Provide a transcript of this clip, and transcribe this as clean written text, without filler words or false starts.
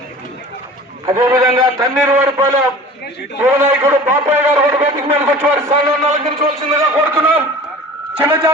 అదేవిధంగా తన్నీరువారిపాలెం యువ నాయకుడు బాపాయ్య గారు కూడా వేదిక మీదకి వచ్చి వారి స్థానాన్ని అలంకరించవలసిందిగా కోరుతున్నాం. చిన్న.